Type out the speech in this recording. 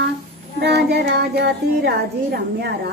రాజరాజాతి Raji Ramya.